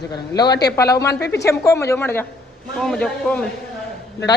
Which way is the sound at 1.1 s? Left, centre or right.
Left.